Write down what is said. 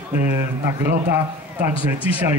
Nagroda. Także dzisiaj.